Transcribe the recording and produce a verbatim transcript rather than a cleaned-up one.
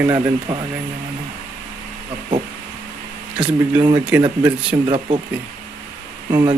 Natin pa yung ano, drop off. Kasi biglang nag-cannot be reached yung drop off eh. Nung nag